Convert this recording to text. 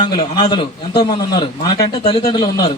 అనాథలు ఎంతో మంది ఉన్నారు. మనకంటే తల్లిదండ్రులు ఉన్నారు.